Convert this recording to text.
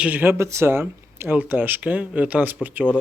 ГБЦ, ЛТшки, транспортера.